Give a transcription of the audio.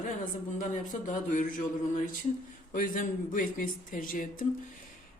En azından bundan yapsa daha doyurucu olur onlar için. O yüzden bu ekmeği tercih ettim.